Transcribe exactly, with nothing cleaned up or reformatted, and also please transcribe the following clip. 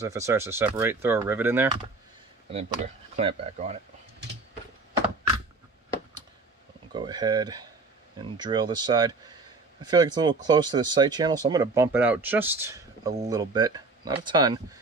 If it starts to separate, throw a rivet in there and then put a clamp back on it. I'll go ahead and drill this side. I feel like it's a little close to the sight channel, so I'm gonna bump it out just a little bit, not a ton.